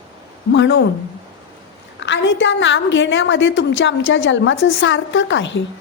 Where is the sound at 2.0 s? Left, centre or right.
Left.